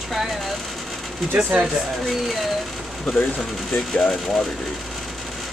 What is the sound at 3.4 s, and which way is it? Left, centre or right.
Speech, centre.